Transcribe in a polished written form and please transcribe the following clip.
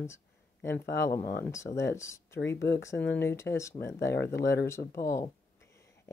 And Philemon. So that's three books in the New Testament. They are the letters of Paul.